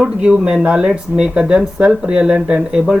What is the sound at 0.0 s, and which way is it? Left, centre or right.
Speech, centre.